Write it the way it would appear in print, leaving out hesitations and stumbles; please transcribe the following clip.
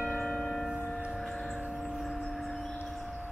(no speech)